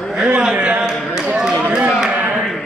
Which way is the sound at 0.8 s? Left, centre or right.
Centre.